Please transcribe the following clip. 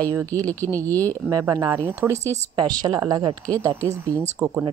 होगी, लेकिन ये मैं बना रही हूँ थोड़ी सी स्पेशल अलग हटके, that is beans coconut.